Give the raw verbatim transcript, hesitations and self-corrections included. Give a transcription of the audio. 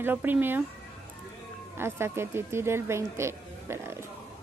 El oprimido hasta que te tire el veinte. Espera, a ver.